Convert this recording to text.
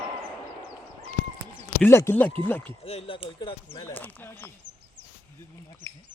ಇಲ್ಲ ಹಾಕಿ, ಇಲ್ಲ ಹಾಕಿ, ಇಲ್ಲ ಹಾಕಿ. ಅದೇ ಇಲ್ಲ, ಈ ಕಡೆ ಹಾಕು ಮೇಲೆ.